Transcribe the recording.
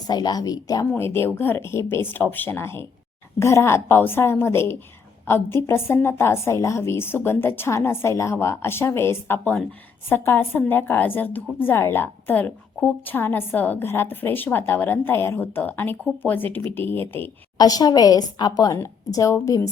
असायला हवी, त्यामुळे देवघर हे बेस्ट ऑप्शन आहे. घरात पावसाळ्यामध्ये अगदी प्रसन्नता असायला हवी, सुगंध छान असायला हवा. अशा वेळेस आपण सकाळ संध्याकाळ जर धूप जाळला तर खूप छान असं घरात फ्रेश वातावरण तयार होतं आणि खूप पॉझिटिव्हिटी येते. अशा वेळेस आपण जो भीम.